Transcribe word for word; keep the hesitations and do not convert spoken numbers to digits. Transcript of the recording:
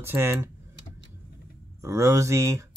Rosie.